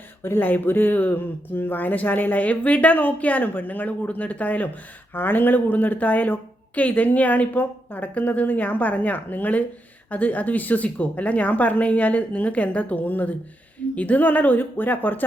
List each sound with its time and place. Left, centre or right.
0.2 s speech: left